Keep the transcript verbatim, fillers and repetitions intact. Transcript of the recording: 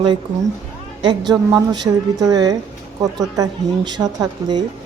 আলাইকুম। একজন মানুষের ভিতরে কতটা হিংসা থাকলে।